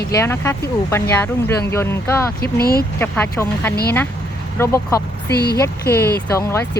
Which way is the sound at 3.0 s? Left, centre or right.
Centre.